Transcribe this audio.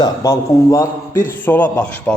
Balkon var. Bir sola baxış balkon.